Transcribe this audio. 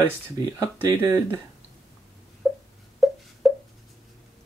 To be updated.